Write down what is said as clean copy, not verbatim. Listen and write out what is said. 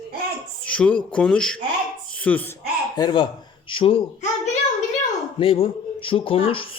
Evet. Şu konuş, Evet. sus. Evet. Erva. Şu Ha, biliyorum biliyorum. ne bu? Şu konuş.